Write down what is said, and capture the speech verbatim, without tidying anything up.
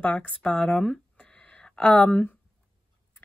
Box bottom. Um,